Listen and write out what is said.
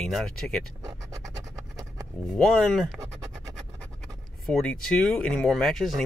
Not a ticket. 142. Any more matches? Any